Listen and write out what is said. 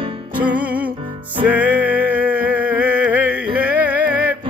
to say it.